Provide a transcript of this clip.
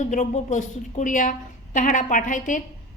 দ্রব্য প্রস্তুত করিয়া তাহারা পাঠাইতেন।